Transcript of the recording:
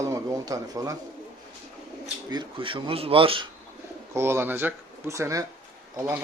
Bir 10 tane falan bir kuşumuz var kovalanacak. Bu sene alan.